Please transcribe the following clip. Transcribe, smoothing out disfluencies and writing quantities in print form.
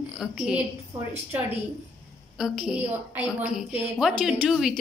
Need for study. Okay. I want pay. What you do with